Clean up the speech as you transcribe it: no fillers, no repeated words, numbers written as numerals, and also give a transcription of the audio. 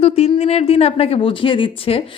3 দিনের দিন আপনাকে বুঝিয়ে দিচ্ছে।